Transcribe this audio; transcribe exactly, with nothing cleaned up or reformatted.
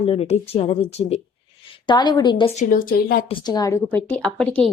నటించి అలరించింది. టాలీవుడ్ ఇండస్ట్రీలో చైల్డ్ ఆర్టిస్ట్గా అడుగుపెట్టి అప్పటికే.